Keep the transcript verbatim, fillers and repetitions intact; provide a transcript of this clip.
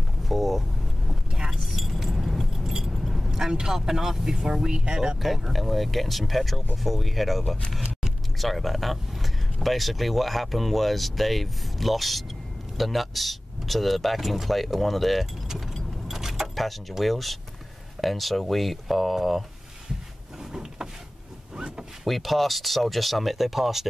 For gas. I'm topping off before we head up over. Okay, and we're getting some petrol before we head over. Sorry about that. Basically what happened was they've lost the nuts to the backing plate of one of their passenger wheels, and so we are we passed Soldier Summit. They passed it.